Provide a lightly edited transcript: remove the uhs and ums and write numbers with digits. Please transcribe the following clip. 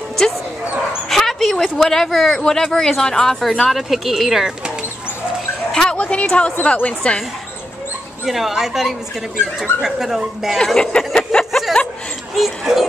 Just happy with whatever is on offer, not a picky eater. Pat, what can you tell us about Winston? You know, I thought he was going to be a decrepit old man. He